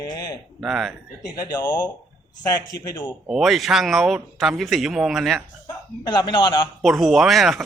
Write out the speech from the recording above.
ได้ เดี๋ยวติดแล้วเดี๋ยวแทรกคลิปให้ดู โอ้ยช่างเขาทำ24 ชั่วโมงคันเนี้ย ไม่หลับไม่นอนเหรอ ปวดหัวไหมหรอ